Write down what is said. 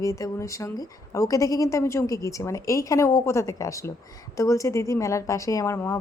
নিবেদিতা বোনের সঙ্গে। আর ওকে দেখে কিন্তু আমি চমকে গিয়েছি, মানে এইখানে ও কোথা থেকে আসলো। তো বলছে দিদি মেলার পাশেই আমার মামা।